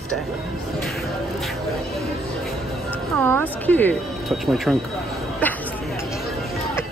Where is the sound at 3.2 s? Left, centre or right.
Centre.